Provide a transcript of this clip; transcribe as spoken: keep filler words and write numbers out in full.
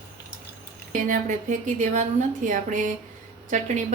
એને આપણે ફેંકી દેવાનું નથી, આપણે ચટણી.